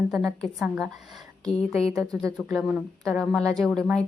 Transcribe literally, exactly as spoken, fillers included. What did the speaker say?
तर नक्कीच सांगा की इथं इथं तुझं चुकलं म्हणून. तर मला जेवढे माहिती.